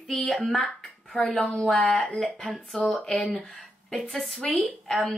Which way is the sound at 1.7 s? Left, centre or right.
Left.